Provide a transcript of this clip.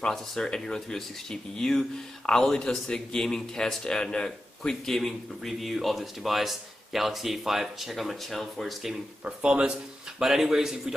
Processor, Adreno 306 GPU. I only tested a gaming test and a quick gaming review of this device, Galaxy A5. Check out my channel for its gaming performance. But anyways, if we